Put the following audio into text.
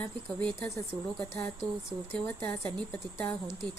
bhikkhave dasasu lokadhātūsu devatā sannipatitā honti